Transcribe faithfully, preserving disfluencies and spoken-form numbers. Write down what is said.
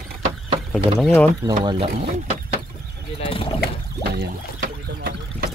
Tagal lang yun. Nawala mo. Ayan.